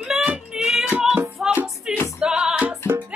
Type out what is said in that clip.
Many of our sisters.